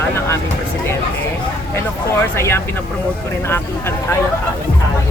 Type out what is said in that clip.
Ang aming presidente. And of course, ayan, pinapromote ko rin ang aking kanta, yung Kain Tayo.